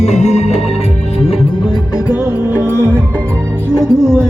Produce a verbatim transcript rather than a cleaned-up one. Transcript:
শুধু একবার, শুধু।